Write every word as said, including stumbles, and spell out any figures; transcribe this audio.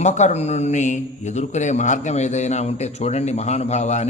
కుంభకర్ణుణ్ణి ఎదుర్కొనే మార్గం ఏదైనా ఉంటే చూడండి మహానుభావ అని.